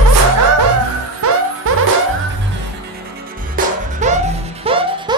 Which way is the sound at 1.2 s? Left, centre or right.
Right.